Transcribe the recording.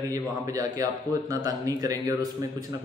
ये वहाँ पे जाके आपको इतना तंग नहीं करेंगे और उसमें कुछ ना।